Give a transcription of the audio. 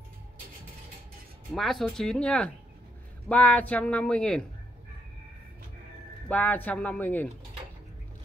Mã số 9 nhá. 350.000. 350.000.